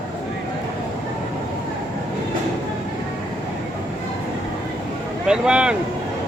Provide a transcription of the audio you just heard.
पैलवान.